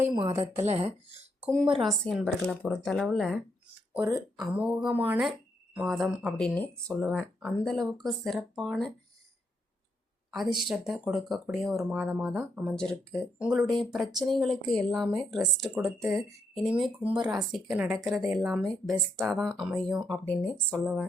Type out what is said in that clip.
மாதத்தில் கும்ப ராசி அன்பர்களை பொறுத்தளவில் ஒரு அமோகமான மாதம் அப்படின்னு சொல்லுவேன். அந்தளவுக்கு சிறப்பான அதிர்ஷ்டத்தை கொடுக்கக்கூடிய ஒரு மாதமாக தான் அமைஞ்சிருக்கு. உங்களுடைய பிரச்சனைகளுக்கு எல்லாமே ரெஸ்ட் கொடுத்து இனிமேல் கும்ப ராசிக்கு நடக்கிறது எல்லாமே பெஸ்ட்டாக தான் அமையும் அப்படின்னு சொல்லுவேன்.